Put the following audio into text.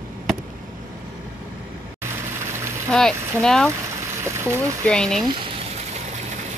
Alright, so now the pool is draining.